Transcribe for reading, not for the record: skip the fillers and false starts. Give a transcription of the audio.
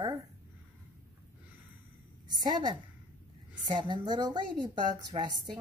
7. 7 little ladybugs resting.